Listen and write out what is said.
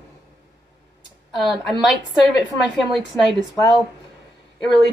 I might serve it for my family tonight as well. It really